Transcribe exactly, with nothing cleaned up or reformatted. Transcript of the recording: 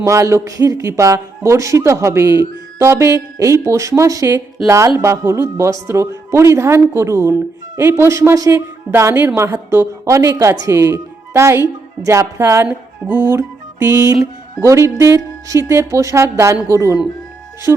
মা লক্ষ্মীর কৃপা বর্ষিত হবে। তবে এই পৌষ মাসে লাল বা হলুদ বস্ত্র পরিধান করুন। এই পৌষ মাসে দানের মাহাত্ম্য অনেক আছে, তাই জাফরান, গুড়, তিল, গরিবদের শীতের পোশাক দান করুন।